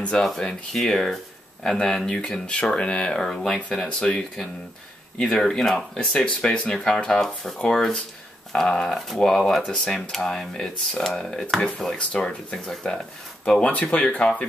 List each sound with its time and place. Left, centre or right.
0.0 s speech: centre
5.4 s speech: centre
8.5 s speech: centre
12.0 s speech: left
13.6 s speech: left